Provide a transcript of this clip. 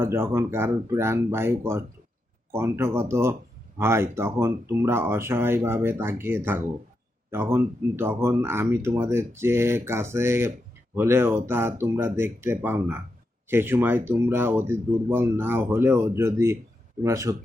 যখন কারোর প্রাণবায়ু কণ্ঠগত হয়, তখন তোমরা অসহায়ভাবে তাকিয়ে থাকো। তখন আমি তোমাদের চেয়ে কাছে হলেও তা তোমরা দেখতে পাও না। সে সময় তোমরা অতি দুর্বল না হলেও যদি তোমরা সত্য।